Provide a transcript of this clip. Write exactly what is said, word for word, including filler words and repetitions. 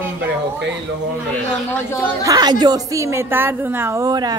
Hombres, ok, los hombres. No, no, yo. Ah, yo sí me tardo una hora.